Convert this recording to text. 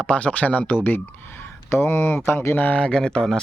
Pasok siya ng tubig. Tong tangki na ganito na.